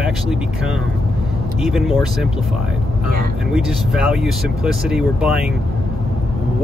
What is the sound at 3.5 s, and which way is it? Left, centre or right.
Speech, centre.